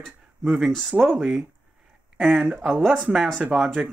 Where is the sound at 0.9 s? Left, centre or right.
Right.